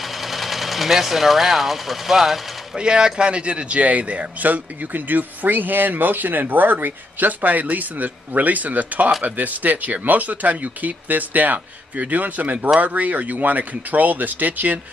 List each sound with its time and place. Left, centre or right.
0.2 s speech: centre
2.7 s speech: right